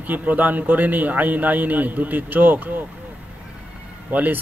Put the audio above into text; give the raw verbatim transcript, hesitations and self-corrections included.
কি প্রদান করিনি আইনাইনি দুটি চোখ, ওয়ালিসানান।